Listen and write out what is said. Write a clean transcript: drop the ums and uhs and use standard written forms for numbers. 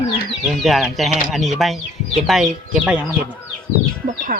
เบิ่งเด้อตั้งใจแฮงอันนี้ใบเก็บใบหยังมาเฮ็ดเนี่ย บักเผา